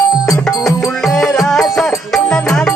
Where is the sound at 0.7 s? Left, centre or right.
Centre.